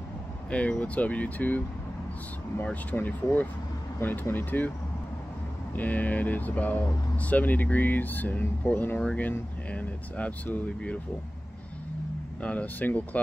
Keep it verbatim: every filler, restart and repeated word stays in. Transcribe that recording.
Hey, what's up YouTube? It's March twenty-fourth, twenty twenty-two. It is about seventy degrees in Portland, Oregon, and it's absolutely beautiful. Not a single cloud.